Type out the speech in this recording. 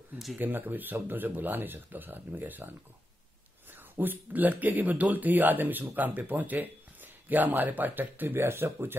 कि मैं कभी शब्दों से भुला नहीं सकता उस आदमी के एहसान को। उस लड़के की बदौलत ही आज हम इस मुकाम पे पहुंचे कि हमारे पास ट्रैक्टर भी है, सब कुछ।